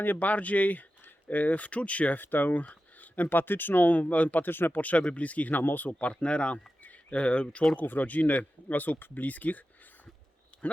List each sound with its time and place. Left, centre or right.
0.0 s speech: left
2.1 s speech: left
3.2 s speech: left
4.5 s speech: left
4.8 s speech: left
5.5 s speech: left
7.8 s speech: left
10.5 s a sound: left